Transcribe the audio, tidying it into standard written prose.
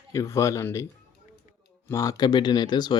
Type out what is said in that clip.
ఇవ్వాలండి. మా అక్క బిడ్డనైతే.